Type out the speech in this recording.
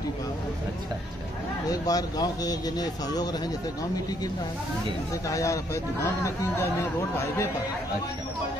अच्छा। एक बार गांव के एक जने सहयोग रहे, जैसे गांव मिट्टी गिर रहा है, उनसे कहा यार भाई दुकान में की जाए main road highway पर। अच्छा।